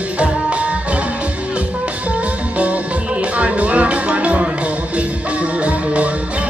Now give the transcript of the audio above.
บอกพี่ ไอ้หนูรับมันก่อน ขอเป็นคู่ควง